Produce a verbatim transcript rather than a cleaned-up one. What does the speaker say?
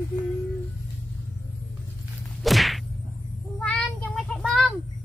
វ៉ានយ៉ាងមិនថៃបង។